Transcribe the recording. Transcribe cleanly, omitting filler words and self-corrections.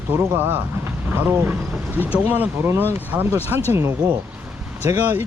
도로가 바로 이 조그마한 도로는 사람들 산책로고, 제가 이